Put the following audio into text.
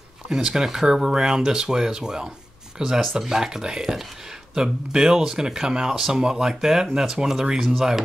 And it's going to curve around this way as well, because that's the back of the head. The bill is going to come out somewhat like that, and that's one of the reasons I